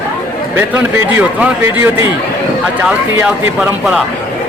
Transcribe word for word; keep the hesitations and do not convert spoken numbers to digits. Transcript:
બે ત્રણ પેઢીઓ, ત્રણ પેઢીઓથી આ ચાલતી આવતી પરંપરા.